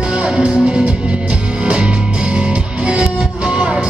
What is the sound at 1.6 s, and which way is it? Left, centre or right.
Music, right.